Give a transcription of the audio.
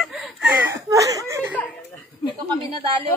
Ito kami nadali.